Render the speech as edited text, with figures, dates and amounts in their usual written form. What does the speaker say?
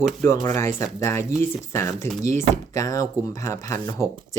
พุธดวงรายสัปดาห์ 23-29 กุมภาพันธ์